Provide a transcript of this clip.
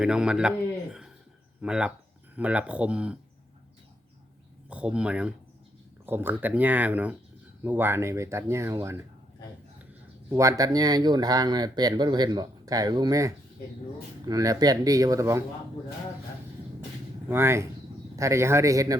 พี่น้องมารับคม คมอะหยัง คมคือตัดหญ้าพี่น้อง เมื่อวานนี่ไปตัดหญ้าเมื่อวานน่ะ เมื่อวานตัดหญ้าอยู่ทางน่ะ แป้นบ่เห็นบ่ ไก่เบิ่งแม่ เห็นอยู่ นั่นแหละ แป้นดีอยู่บ่ตะบอง ว่าผู้ใดตัด ว้าย ถ้าได้เฮาได้เฮ็ดนะ